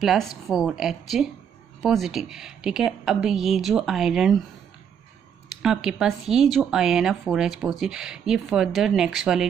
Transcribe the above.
Plus 4H positive, ठीक है। अब ये जो आयरन आपके पास ये जो आयन है 4H positive, ये फर्दर नेक्स्ट वाले।